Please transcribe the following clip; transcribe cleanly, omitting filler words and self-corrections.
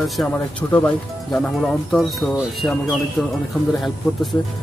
সে আমার এক ছোট ভাই, যার নাম হলো অন্তর। তো সে আমাকে অনেকক্ষণ ধরে হেল্প করতেছে।